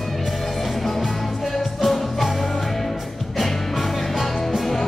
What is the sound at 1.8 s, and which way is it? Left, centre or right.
Music, centre.